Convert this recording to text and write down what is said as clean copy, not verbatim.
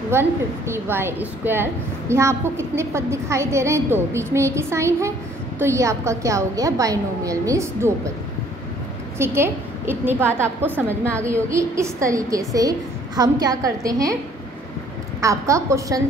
150y square. यहाँ आपको कितने पद दिखाई दे रहे हैं, दो, बीच में एक ही साइन है, तो ये आपका क्या हो गया, बाइनोमियल, मीन्स दो पद। ठीक है, इतनी बात आपको समझ में आ गई होगी। इस तरीके से हम क्या करते हैं, आपका क्वेश्चन।